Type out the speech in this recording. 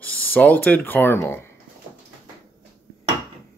Salted caramel.